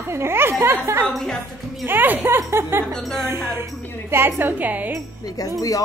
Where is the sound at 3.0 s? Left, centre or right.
Centre.